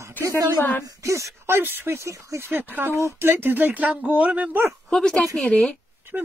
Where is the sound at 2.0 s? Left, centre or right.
Right.